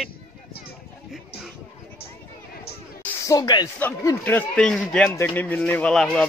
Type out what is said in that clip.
So guys, सब interesting game देखने मिलने वाला हुआ।